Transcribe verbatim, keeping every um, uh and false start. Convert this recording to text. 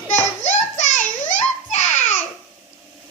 Rzucaj, rzucaj!